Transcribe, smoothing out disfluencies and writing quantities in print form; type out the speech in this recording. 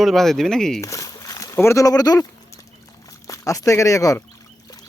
বাঁধে দিবি নাকি? ওপরে তুল, ওপরে তুল, আস্তে করে ইয়ে কর।